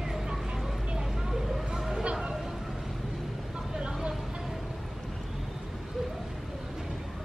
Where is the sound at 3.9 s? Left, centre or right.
Right.